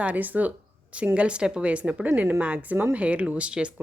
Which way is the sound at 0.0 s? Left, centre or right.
Right.